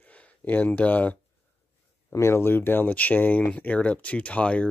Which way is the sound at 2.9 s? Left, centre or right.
Left.